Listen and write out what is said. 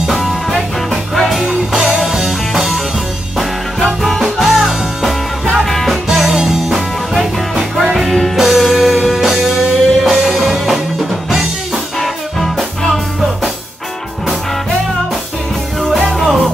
Making me crazy. Jungle love, driving me mad. It's making me crazy. They say you live in the jungle. I never see you alone.